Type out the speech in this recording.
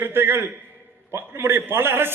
சிறுத்தைகள் நம்முடைய பல அரசு.